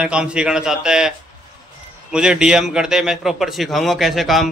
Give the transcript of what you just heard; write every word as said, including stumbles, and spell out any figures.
काम सीखना चाहता है मुझे डी एम कर दे, मैं प्रॉपर सिखाऊंगा कैसे काम।